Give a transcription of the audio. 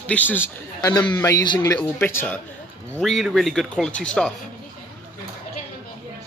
This is an amazing little bitter. Really, really good quality stuff.